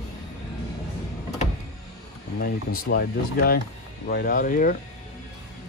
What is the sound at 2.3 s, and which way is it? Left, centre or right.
Speech, left.